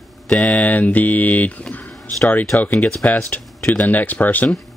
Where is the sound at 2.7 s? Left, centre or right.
Left.